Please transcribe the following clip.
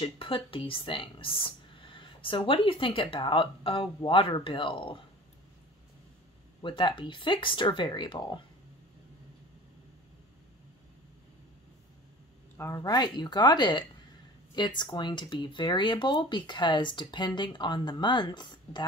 Should put these things. So what do you think about a water bill? Would that be fixed or variable? All right, you got it. It's going to be variable because depending on the month, that